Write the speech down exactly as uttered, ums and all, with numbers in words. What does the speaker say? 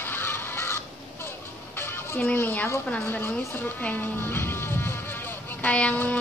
Ini nih, aku pernah nonton ini, seru kayaknya ini. Kayak yang.